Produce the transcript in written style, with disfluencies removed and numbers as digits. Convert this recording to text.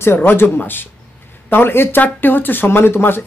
রজব মাস। তাহলে এই চারটে হচ্ছে সম্মানিত মাস।